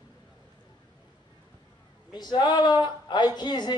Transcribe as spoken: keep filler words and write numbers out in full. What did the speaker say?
Mishahara haikizi.